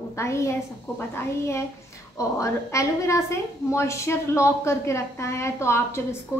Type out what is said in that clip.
होता ही है, सबको पता ही है। और एलोवेरा से मॉइस्चर लॉक करके रखता है, तो आप जब इसको